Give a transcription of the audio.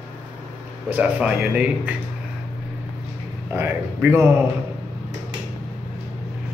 Which I find unique. Alright, we're gonna.